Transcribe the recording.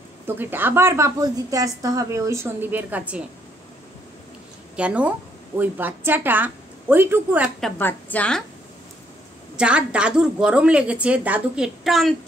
তোকে আবার বাপস দিতে আসতে হবে ওই সন্দীপের কাছে। কেন? ওই বাচ্চাটা, ওইটুকু একটা বাচ্চা, যার দাদুর গরম লেগেছে, দাদুকে টানতে।